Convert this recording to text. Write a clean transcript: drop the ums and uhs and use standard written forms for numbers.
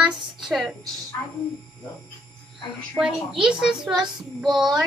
Church. When Jesus was born,